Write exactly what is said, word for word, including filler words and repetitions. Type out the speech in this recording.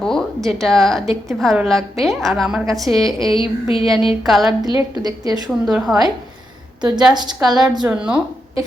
যেটা দেখতে ভালো লাগবে। আর আমার কাছে এই বিরিয়ানির কালার দিলে একটু দেখতে সুন্দর হয়, তো জাস্ট কালার জন্য।